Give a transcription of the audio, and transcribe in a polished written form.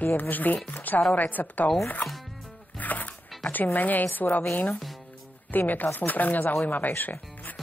Je vždy čaro receptov a čím menej surovín, tým je to aspoň pre mňa zaujímavejšie.